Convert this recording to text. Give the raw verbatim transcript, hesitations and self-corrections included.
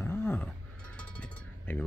Oh, maybe.